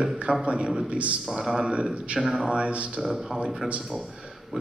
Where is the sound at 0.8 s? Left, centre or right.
Right.